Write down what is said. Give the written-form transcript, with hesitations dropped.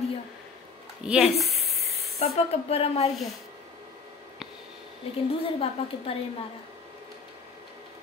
दिया। यस। पापा का परा मार गया, लेकिन दूसरे पापा के परे मारा।